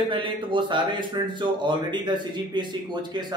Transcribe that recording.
पहले तो वो सारे स्टूडेंट्स जो already the CGPSC coach के साथ।